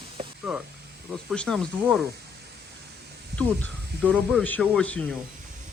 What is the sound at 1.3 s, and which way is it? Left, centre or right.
Speech, centre.